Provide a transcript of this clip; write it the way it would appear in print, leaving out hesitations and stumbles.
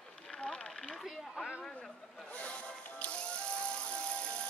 Ja, nu ser jag.